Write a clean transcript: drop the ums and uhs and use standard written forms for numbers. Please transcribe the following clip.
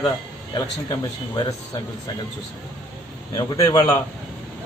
Election కమిషన్కి virus సంగతి చూసాం. నేను ఒకటే ఇవాళ.